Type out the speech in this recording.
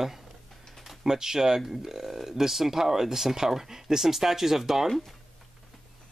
There's some power. There's some statues of Don.